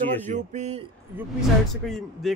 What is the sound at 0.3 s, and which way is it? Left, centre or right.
Speech, right.